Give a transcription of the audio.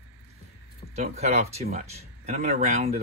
Don't cut off too much. And I'm gonna round it.